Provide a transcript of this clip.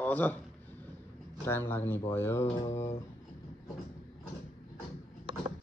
अझ टाइम लाग्ने भयो।